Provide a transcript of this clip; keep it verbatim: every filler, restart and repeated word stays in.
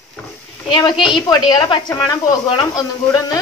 ഇനി നമുക്ക് ഈ പൊടികളെ പച്ചമണം പോകോളം ഒന്നും കൂടെ ഒന്ന്